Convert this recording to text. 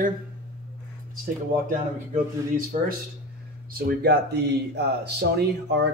Let's take a walk down and we can go through these first. So we've got the Sony